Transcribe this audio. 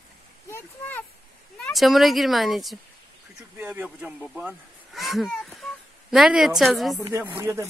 Yetmez. Çamura girme anneciğim. Küçük bir ev yapacağım baban. Nerede yatacağız biz? Buraya da.